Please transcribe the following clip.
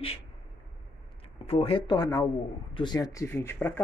Vou retornar o 220 para cá.